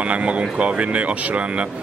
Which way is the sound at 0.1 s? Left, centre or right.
Right.